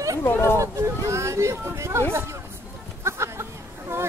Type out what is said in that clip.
Ouh là là.